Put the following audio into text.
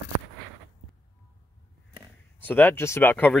So that just about covers